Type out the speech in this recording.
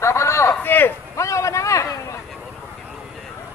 Mano banang, ah?